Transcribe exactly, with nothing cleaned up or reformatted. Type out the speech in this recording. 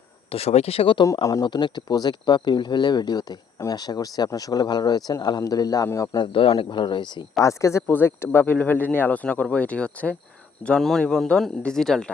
তো সবাইকে স্বাগতম আমার নতুন একটি প্রজেক্ট বা পিপল ভিডিওতে। আমি আশা করছি আপনারা সকলে ভালো রয়েছেন। আলহামদুলিল্লাহ, আমিও আপনাদের দয়ায় অনেক ভালো রয়েছি। আজকে যে প্রজেক্ট বা পিপল নিয়ে আলোচনা করব, এটি হচ্ছে জন্ম নিবন্ধন ডিজিটালটা।